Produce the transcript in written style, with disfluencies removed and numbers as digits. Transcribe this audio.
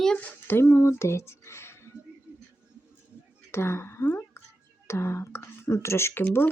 Той молодець. Так. Ну, трошки був.